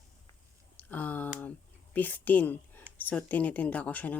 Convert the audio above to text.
15. So, tinitinda ko siya ng